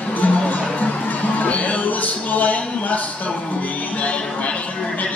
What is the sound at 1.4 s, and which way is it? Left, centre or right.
Speech, left.